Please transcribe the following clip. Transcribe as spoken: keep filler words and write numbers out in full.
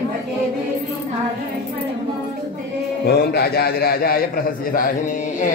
ఓం రాజాదిరాజాయ ప్రశస్య సాహినే.